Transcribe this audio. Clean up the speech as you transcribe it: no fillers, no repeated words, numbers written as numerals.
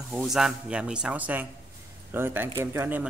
Hozan dài 16 cm. Rồi tặng kèm cho anh em.